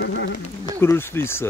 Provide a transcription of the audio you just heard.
그럴 수도 있어.